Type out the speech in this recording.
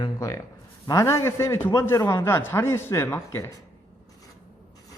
거예요. 만약에 쌤이 두 번째로 강조한 자릿수에 맞게.